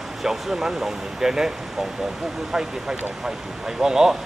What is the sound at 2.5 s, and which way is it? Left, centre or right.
Speech, centre.